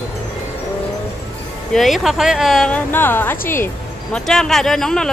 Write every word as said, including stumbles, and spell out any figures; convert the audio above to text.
Giờ ít khó khó nó á chị mà trang cái đó nóng nó.